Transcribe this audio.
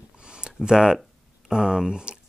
That